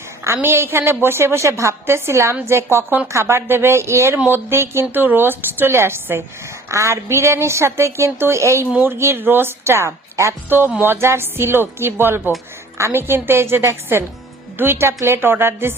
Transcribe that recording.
আমি এইখানে বসে বসে ভাবতেছিলাম যে কখন খাবার দেবে, এর মধ্যেই কিন্তু রোস্ট চলে আসছে। আর বিরিয়ানির সাথে কিন্তু এই মুরগির রোস্টটা এত মজার ছিল কি বলবো। আমি কিন্তু এই যে দেখছেন দুইটা প্লেট অর্ডার দিচ্ছি।